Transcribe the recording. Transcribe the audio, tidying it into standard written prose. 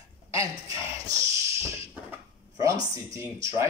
And catch. From sitting, try.